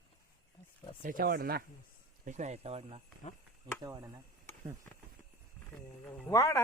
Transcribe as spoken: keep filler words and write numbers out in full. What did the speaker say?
याच्या वाढ ना, कृष्णा, याच्या वाढ ना, याच्या वाढ ना. वाढ.